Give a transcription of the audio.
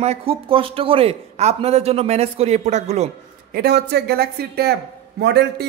খুব কষ্ট করে আপনাদের জন্য ম্যানেজ করি এই প্রোডাক্টগুলো। এটা হচ্ছে গ্যালাক্সি ট্যাব মডেলটি।